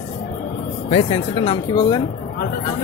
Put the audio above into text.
ভাই, সেন্সরটার নাম কি বললেন?